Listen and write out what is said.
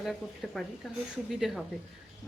করতে পারি তাহলে সুবিধে হবে।